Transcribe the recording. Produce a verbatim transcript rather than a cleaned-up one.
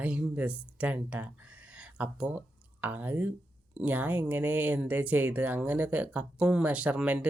ബെസ്റ്റാണ് കേട്ടോ. അപ്പോൾ അത് ഞാൻ എങ്ങനെ എന്താ ചെയ്ത് അങ്ങനെയൊക്കെ കപ്പും മെഷർമെൻറ്റ്.